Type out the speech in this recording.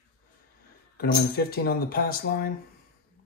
Going to win 15 on the pass line.